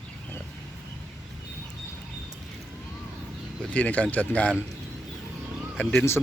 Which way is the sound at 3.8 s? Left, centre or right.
Centre.